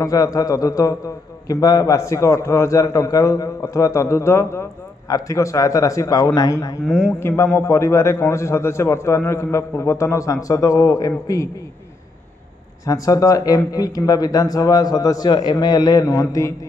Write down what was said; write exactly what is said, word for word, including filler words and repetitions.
ଟଙ୍କା ଅଥବା ତଦୁର୍ଦ୍ଧ୍ୱ କିମ୍ବା ବାର୍ଷିକ ଅଠର ହଜାର ଟଙ୍କାରୁ ଅଥବା ତଦୁର୍ଦ୍ଧ୍ୱ ଆର୍ଥିକ ସହାୟତା ରାଶି ପାଉନାହିଁ। ମୁଁ କିମ୍ବା ମୋ ପରିବାରରେ କୌଣସି ସଦସ୍ୟ ବର୍ତ୍ତମାନର କିମ୍ବା ପୂର୍ବତନ ସାଂସଦ ଓ ଏମ୍ ପି ସାଂସଦ, ଏମ୍ ପି କିମ୍ବା ବିଧାନସଭା ସଦସ୍ୟ M L A ନୁହନ୍ତି।